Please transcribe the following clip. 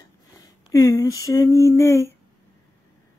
Une cheminée.